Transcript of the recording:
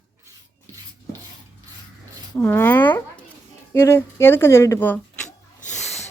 இரு, எதுக்குன்னு சொல்லிட்டு போ.